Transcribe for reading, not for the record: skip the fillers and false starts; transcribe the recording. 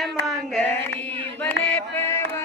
मांगरी बने।